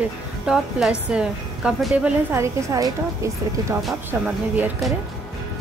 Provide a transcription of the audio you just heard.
Top plus comfortable है सारे के सारे टॉप। इस तरह के टॉप आप समर में वेयर करें।